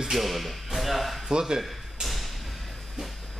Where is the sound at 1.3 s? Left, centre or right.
Right.